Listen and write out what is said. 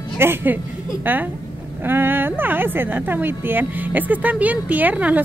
¿Ah? No, ese no está muy tierno. Es que están bien tiernos los.